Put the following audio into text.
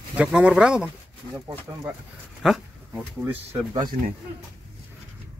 Jok nomor berapa, Bang? Punya pulpen, Pak. Hah? Mau tulis sebelah sini.